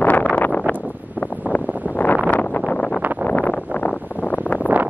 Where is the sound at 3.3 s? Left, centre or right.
Left.